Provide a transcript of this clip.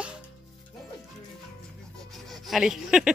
Allez.